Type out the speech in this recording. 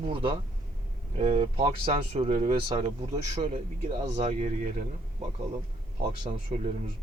Burada. Park sensörleri vesaire burada. Şöyle bir biraz daha geri gelelim. Bakalım, park sensörlerimiz.